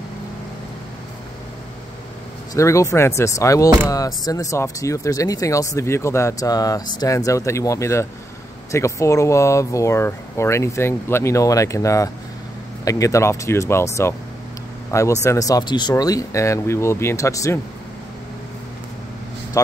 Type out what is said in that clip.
So there we go, Francis. I will send this off to you. If there's anything else in the vehicle that stands out that you want me to take a photo of or anything, let me know and I can get that off to you as well. So I will send this off to you shortly, and we will be in touch soon.